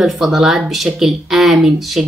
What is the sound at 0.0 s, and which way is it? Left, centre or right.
Speech, centre.